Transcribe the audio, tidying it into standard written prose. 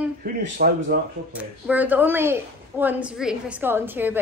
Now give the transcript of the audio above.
Who knew Slough was an actual place? We're the only ones rooting for Scotland here, but